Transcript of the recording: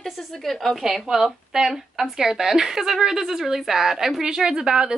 This is a good, okay, well, then I'm scared then. Because I've heard this is really sad. I'm pretty sure it's about this